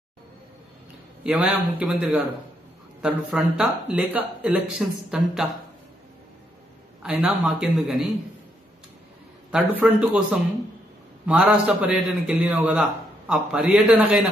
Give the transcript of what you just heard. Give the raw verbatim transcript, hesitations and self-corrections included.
ఏమయ్యా ముఖ్యమంత్రి గారు, థర్డ్ ఫ్రంటా లేక ఎలక్షన్ స్టంటా అయినా మాకెందుకని థర్డ్ ఫ్రంట్ కోసం మహారాష్ట్ర పర్యటనకి వెళ్ళినావు కదా, ఆ పర్యటనకైనా.